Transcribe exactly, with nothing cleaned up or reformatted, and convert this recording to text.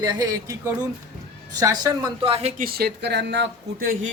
आहे. एकीकडून शासन म्हणतो आहे की शेतकऱ्यांना कुठेही.